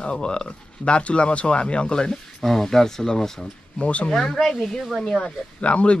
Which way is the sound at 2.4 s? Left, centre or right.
Centre.